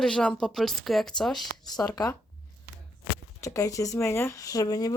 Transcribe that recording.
Że mam po polsku jak coś. Sorka. Czekajcie, zmienię, żeby nie było.